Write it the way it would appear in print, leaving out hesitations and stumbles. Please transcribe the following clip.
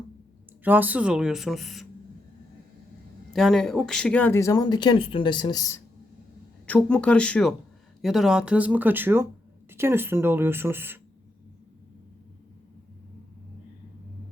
Rahatsız oluyorsunuz. Yani o kişi geldiği zaman diken üstündesiniz. Çok mu karışıyor ya da rahatınız mı kaçıyor? Diken üstünde oluyorsunuz.